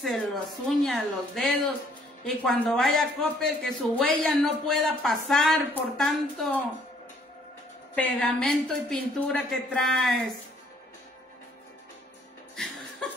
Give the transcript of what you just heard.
Las uñas, los dedos, y cuando vaya a Coppel que su huella no pueda pasar por tanto pegamento y pintura que traes.